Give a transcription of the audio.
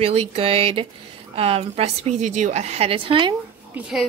Really good recipe to do ahead of time because